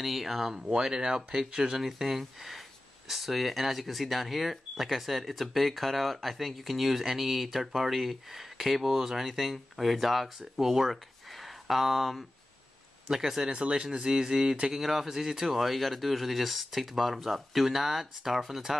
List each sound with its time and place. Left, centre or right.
0.0 s speech: centre
0.5 s speech: centre
13.5 s speech: right; by 18.6 s centre